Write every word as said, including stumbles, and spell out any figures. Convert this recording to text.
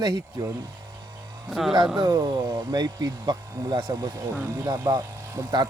Na-hit yun, sigurado may feedback mula sa boss. Oh, hindi na ba magtat